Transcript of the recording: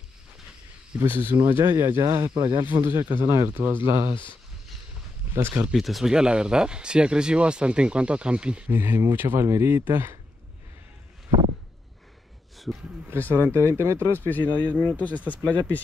Y pues es uno allá y allá, por allá al fondo se alcanzan a ver todas las carpitas. Oiga, la verdad, sí ha crecido bastante en cuanto a camping. Mira, hay mucha palmerita. Su restaurante 20 metros, piscina 10 minutos. Esta es playa piscina.